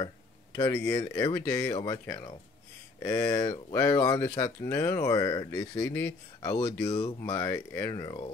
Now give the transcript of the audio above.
Tuning in every day on my channel. And later on this afternoon or this evening, I will do my annual.